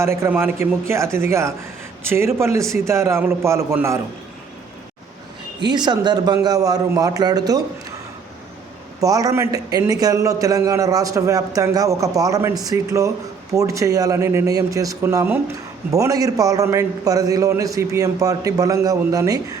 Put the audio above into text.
కార్యక్రమానికి ముఖ్య అతిథిగా చేరుపల్లి సీతారాములు పాల్గొన్నారు. ఈ సందర్భంగా వారు మాట్లాడుతూ పార్లమెంట్ ఎన్నికల్లో తెలంగాణ రాష్ట్ర వ్యాప్తంగా ఒక పార్లమెంట్ సీట్లో పోటీ చేయాలని నిర్ణయం చేసుకున్నాము. భువనగిరి పార్లమెంట్ పరిధిలోని సిపిఎం పార్టీ బలంగా ఉందని.